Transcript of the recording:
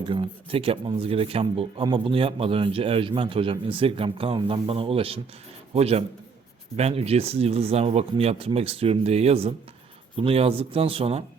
Gömün. Tek yapmanız gereken bu. Ama bunu yapmadan önce Ercüment Hocam Instagram kanalından bana ulaşın. Hocam, ben ücretsiz yıldızname bakımı yaptırmak istiyorum diye yazın. Bunu yazdıktan sonra